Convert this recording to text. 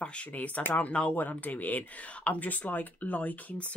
fashionist. I don't know what I'm doing. I'm just like liking